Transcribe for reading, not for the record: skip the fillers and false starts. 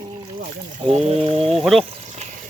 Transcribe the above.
โอ้โหดู